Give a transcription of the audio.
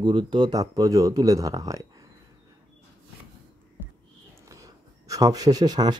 গুরুত্ব ও তাৎপর্য তুলে ধরা হয়। সবশেষে।